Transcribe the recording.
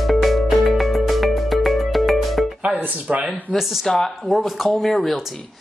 Hi, this is Brian. And this is Scott. We're with Colemere Realty.